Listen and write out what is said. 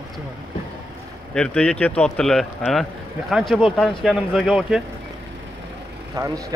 Ertaga ketyaptilar. Mana qancha bo'ldi tanishganimizga, aka? Tanishgan.